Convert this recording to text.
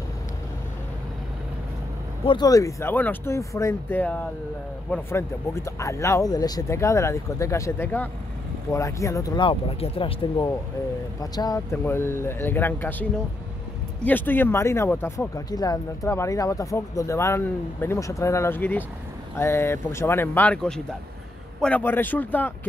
Puerto de Ibiza. Bueno, estoy frente al... Bueno, frente, un poquito al lado del STK, de la discoteca STK. Por aquí al otro lado, por aquí atrás tengo Pachá, tengo el Gran Casino. Y estoy en Marina Botafoc, aquí la entrada Marina Botafoc, donde venimos a traer a los guiris, porque se van en barcos y tal. Bueno, pues resulta que